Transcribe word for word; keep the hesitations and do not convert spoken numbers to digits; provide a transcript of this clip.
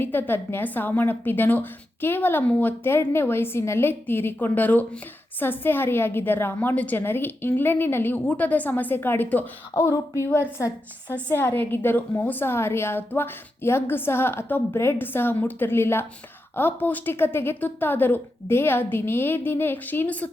ಗಣಿತ ತಜ್ಞ ಸಾವನ್ನಪ್ಪಿದನು. ಕೇವಲ ಮೂವತ್ತೆರಡನೇ ವಯಸ್ಸಿನಲ್ಲೇ ತೀರಿಕೊಂಡರು. ಸಸ್ಯಾಹಾರಿಯಾಗಿದ್ದ ರಾಮಾನುಜನರಿಗೆ ಇಂಗ್ಲೆಂಡಿನಲ್ಲಿ ಊಟದ ಸಮಸ್ಯೆ ಕಾಡಿತು. ಅವರು ಪ್ಯೂರ್ ಸಸ್ ಸಸ್ಯಾಹಾರಿಯಾಗಿದ್ದರು. ಮಾಂಸಾಹಾರಿ ಅಥವಾ ಎಗ್ ಸಹ ಅಥವಾ ಬ್ರೆಡ್ ಸಹ ಮುಟ್ತಿರಲಿಲ್ಲ. ಅಪೌಷ್ಟಿಕತೆಗೆ ತುತ್ತಾದರು. ದೇಹ ದಿನೇ ದಿನೇ ಕ್ಷೀಣಿಸುತ್ತ.